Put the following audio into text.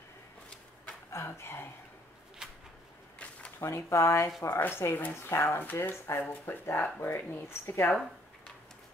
Okay. 25 for our savings challenges. I will put that where it needs to go.